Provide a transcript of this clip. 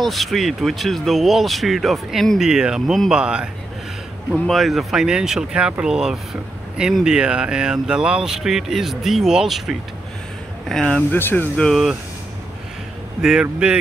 Street, which is the Wall Street of India, Mumbai. Mumbai is the financial capital of India, and Dalal Street is the Wall Street. And this is their big